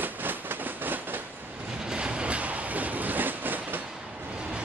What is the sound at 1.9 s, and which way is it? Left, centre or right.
Train, centre.